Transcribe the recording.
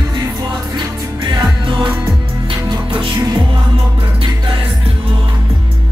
Его открыл тебе одной, но почему оно пробитое стрелой?